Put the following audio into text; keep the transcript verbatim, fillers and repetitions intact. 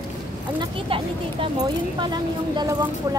Ang nakita ni tita mo, yun pa lang yung dalawang pula.